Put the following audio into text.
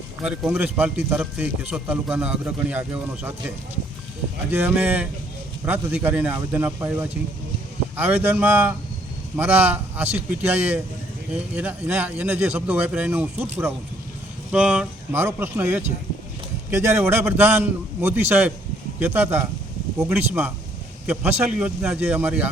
અમારી કોંગ્રેસ પાર્ટી તરફથી કેશોદ તાલુકાના અગ્રગણ્ય આગેવાનો સાથે આજે અમે પ્રાંત અધિકારીને આવેદન આપવા આવ્યા છીએ. આવેદનમાં મારા આશીષ પીઠિયાએ એને જે શબ્દો વાપર્યા એને હું સૂટ પુરાવું છું. પણ મારો પ્રશ્ન એ છે કે જ્યારે વડાપ્રધાન મોદી સાહેબ કહેતા હતા 19માં કે ફસલ યોજના જે અમારી